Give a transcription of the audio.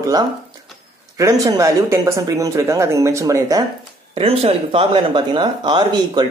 போடலாம். Redemption value 10% premium சொல்லியிருக்காங்க, அது மென்ஷன் பண்ணியிருக்கேன். Redemption value formula என்ன பார்த்தீங்கன்னா RV equal.